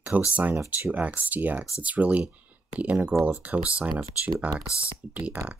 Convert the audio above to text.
cosine of 2x dx. It's really the integral of cosine of 2x dx.